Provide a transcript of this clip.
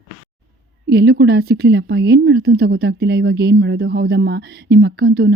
ಎಲ್ಲೂ ಕೂಡ ಸಿಕ್ಕಲಿಲ್ಲಪ್ಪ, ಏನು ಮಾಡೋದು ಅಂತ ಗೊತ್ತಾಗ್ತಿಲ್ಲ, ಇವಾಗ ಏನು ಮಾಡೋದು? ಹೌದಮ್ಮ, ನಿಮ್ಮ ಅಕ್ಕ ಅಂತೂ.